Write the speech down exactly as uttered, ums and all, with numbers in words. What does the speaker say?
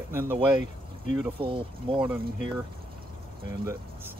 In the way, beautiful morning here, and it's